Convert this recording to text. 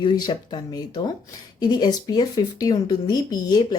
చెప్తాను మీతో. ఇది SPF 50 ఉంటుంది, PA++.